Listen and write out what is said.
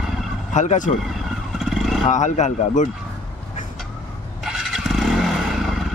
हल्का छोड़, हाँ हल्का हल्का, गुड।